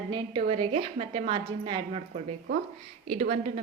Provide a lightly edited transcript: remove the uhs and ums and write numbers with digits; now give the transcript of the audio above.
18.5ಗೆ ಮತ್ತೆ ಮಾರ್ಜಿನ್ನ ಆ್ಯಡ್ ಮಾಡ್ಕೊಳ್ಬೇಕು. ಇದು ಒಂದು.